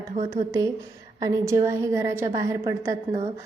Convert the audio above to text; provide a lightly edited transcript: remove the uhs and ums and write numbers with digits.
आठवत होते. आणि जेव्हा हे घराच्या बाहेर पडतात ना.